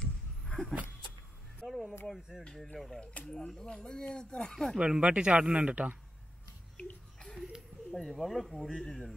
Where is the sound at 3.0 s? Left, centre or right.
Left.